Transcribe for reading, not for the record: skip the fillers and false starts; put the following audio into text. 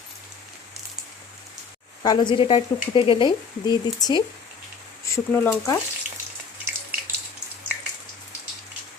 কালো জিরেটা একটু ফুটে গেলেই দিয়ে দিচ্ছি শুকনো লঙ্কা।